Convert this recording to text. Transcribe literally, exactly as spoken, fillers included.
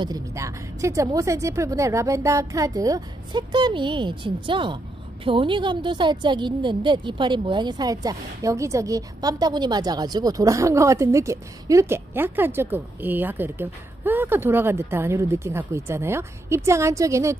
드립니다. 칠 점 오 센티미터 풀분의 라벤더 카드. 색감이 진짜 변이감도 살짝 있는 듯 이파리 모양이 살짝 여기저기 빰따구니 맞아가지고 돌아간 것 같은 느낌. 이렇게 약간 조금 약간 이렇게 약간 돌아간 듯한 이런 느낌 갖고 있잖아요. 잎장 안쪽에는.